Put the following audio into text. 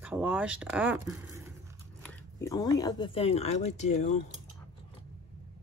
Collaged up. The only other thing I would do